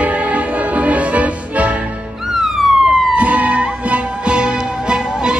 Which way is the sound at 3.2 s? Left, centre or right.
Right.